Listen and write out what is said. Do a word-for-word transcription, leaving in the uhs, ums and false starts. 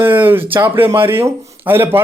சாப்பிடுற மாதிரியும் அதில்.